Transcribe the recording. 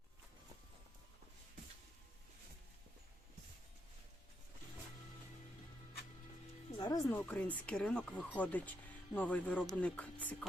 Зараз на український ринок виходить новий виробник.